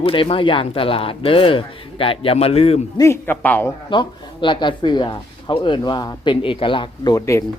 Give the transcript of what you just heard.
ผู้ใดมายางตลาดเด้อกะอย่ามาลืมนี่กระเป๋าเนาะแล้วก็เสื้อเขาเอิ่นว่าเป็นเอกลักษณ์โดดเด่น